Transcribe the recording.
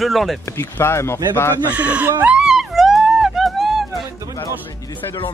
Je l'enlève. Elle pique pas, elle mord pas. Mais elle veut pas venir sur mon doigt. Il essaie de l'enlever.